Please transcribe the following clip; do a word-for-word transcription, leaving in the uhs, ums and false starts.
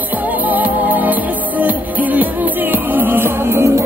잡아줄 수 있는지.